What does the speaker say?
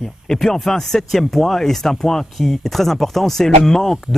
Et puis enfin, septième point, et c'est un point qui est très important, c'est le manque de